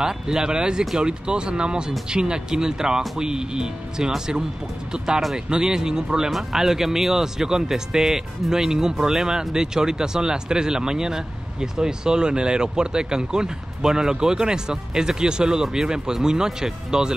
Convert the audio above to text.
La verdad es de que ahorita todos andamos en chinga aquí en el trabajo y se me va a hacer un poquito tarde. ¿No tienes ningún problema? A lo que, amigos, yo contesté, no hay ningún problema. De hecho, ahorita son las 3 de la mañana y estoy solo en el aeropuerto de Cancún. Bueno, lo que voy con esto es de que yo suelo dormirme pues muy noche, 2 de